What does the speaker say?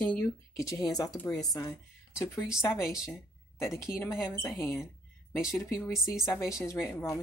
Get your hands off the bread, son. To preach salvation, that the kingdom of heaven is at hand. Make sure the people receive salvation is written in Romans.